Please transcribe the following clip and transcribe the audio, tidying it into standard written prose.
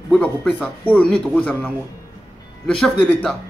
Boyeba kopesa oyo nini tokozala nango. Le chef de l'État.